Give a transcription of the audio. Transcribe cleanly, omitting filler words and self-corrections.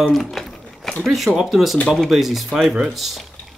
I'm pretty sure Optimus and Bumblebee's his favourites.